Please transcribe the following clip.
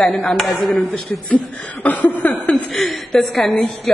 Deinen Anweisungen unterstützen. Und das kann ich,